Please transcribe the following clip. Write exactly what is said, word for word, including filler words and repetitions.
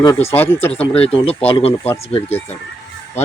స్వాతంత్ర సమరయుద్ధంలో పాల్గొన్న పార్టిసిపేట్ చేశాడు.